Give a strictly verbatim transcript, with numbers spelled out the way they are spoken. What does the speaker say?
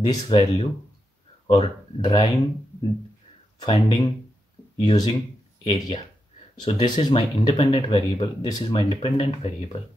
This value or drawing finding using area. So this is my independent variable, this is my dependent variable.